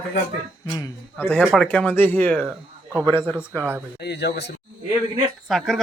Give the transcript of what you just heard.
आता ह्या फडक्यामध्ये हे खोबऱ्याचा रस गाळायला पाहिजे. साखर.